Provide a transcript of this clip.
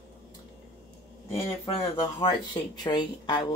Then in front of the heart-shaped tray, I will